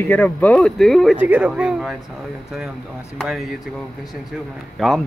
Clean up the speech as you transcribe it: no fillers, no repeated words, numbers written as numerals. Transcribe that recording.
You get a boat, dude? Where'd you get a boat? I tell you, I was inviting you to go fishing too, man. I'm